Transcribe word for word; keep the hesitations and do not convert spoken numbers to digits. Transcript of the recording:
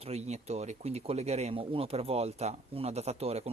Iniettori, quindi collegheremo uno per volta un adattatore con.